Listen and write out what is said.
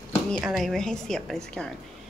มีอะไรไว้ให้เสียบอะไรสักอย่าง